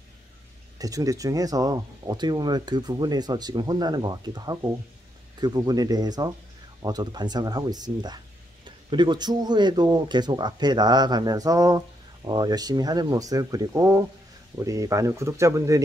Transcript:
대충대충 해서 어떻게 보면 그 부분에서 지금 혼나는 것 같기도 하고, 그 부분에 대해서 저도 반성을 하고 있습니다. 그리고 추후에도 계속 앞에 나아가면서 열심히 하는 모습, 그리고 우리 많은 구독자분들이